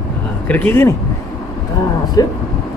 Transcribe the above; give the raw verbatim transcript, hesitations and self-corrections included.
Ha, kena kira ni. Ha, okey.